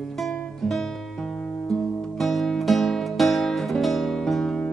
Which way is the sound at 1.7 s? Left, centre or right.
Centre.